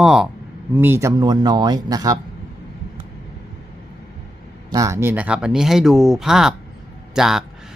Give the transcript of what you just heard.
มีจำนวนน้อยนะครับ นี่นะครับ อันนี้ให้ดูภาพ จาก